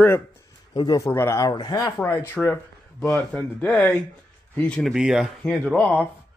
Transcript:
Trip. He'll go for about an hour and a half ride trip, but at the end of the day, he's going to be handed off.